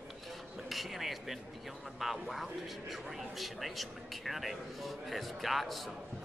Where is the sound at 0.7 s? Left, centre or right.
Centre.